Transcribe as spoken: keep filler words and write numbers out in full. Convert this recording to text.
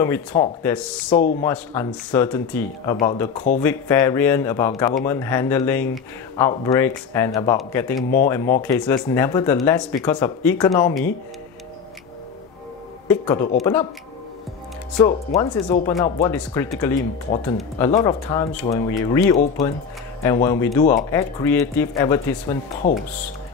When we talk, there's so much uncertainty about the COVID variant, about government handling outbreaks, and about getting more and more cases. Nevertheless, because of economy, it got to open up. So once it's open up, what is critically important? A lot of times when we reopen and when we do our ad creative advertisement posts,